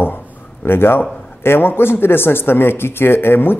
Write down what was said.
Legal? É uma coisa interessante também aqui que é muito